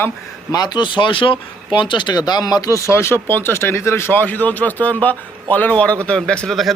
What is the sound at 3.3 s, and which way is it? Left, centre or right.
Speech, left.